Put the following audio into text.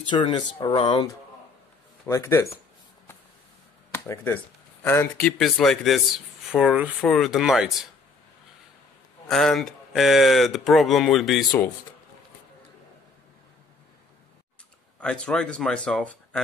Turn it around like this, and keep it like this for the night, and the problem will be solved. I tried this myself.